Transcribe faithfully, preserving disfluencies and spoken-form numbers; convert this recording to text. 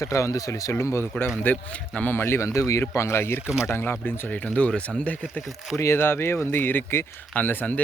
வந்து சொல்லி சொல்லும்போது கூட வந்து நம்ம மல்லி வந்து இருப்பாங்களா இருக்க மாட்டாங்களா அப்படின்னு சொல்லிட்டு வந்து ஒரு சந்தேகத்துக்குரியதாகவே வந்து இருக்குது. அந்த சந்தேகம்.